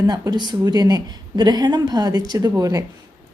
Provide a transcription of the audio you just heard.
ഒരു സൂര്യനെ ഗ്രഹണം ബാധിച്ചതുപോലെ.